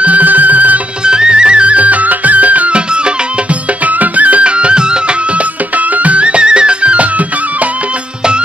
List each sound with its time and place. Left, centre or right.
0.0 s music: right
1.0 s music: right
3.8 s music: right
5.8 s music: right